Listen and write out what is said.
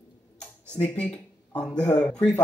Sneak peek on the pre.